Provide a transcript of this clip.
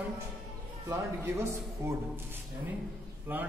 Plant give us food, यानी plant.